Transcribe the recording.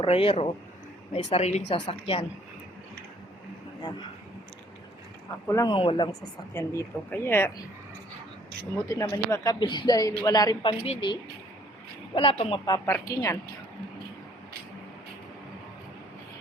Basurero, may sariling sasakyan. Ayan. Ako lang ang walang sasakyan dito. Kaya, mabuti naman ni makabili dahil wala rin pambili. Wala pang mapaparkingan.